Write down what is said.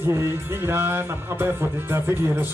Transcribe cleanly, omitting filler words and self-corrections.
Ne nyinaa nam abɛɛfo tentafidie no so.